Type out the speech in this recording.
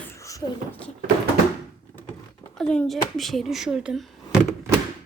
Şöyle ki az önce bir şey düşürdüm.